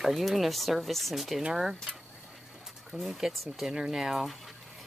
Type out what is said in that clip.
Are you going to serve us some dinner? Can we get some dinner now?